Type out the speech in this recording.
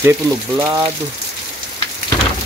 Tempo nublado.